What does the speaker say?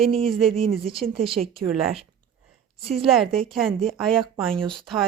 Beni izlediğiniz için teşekkürler. Sizler de kendi ayak banyosu